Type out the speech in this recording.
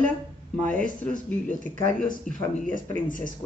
Maestros, bibliotecarios y familias prensa escuela.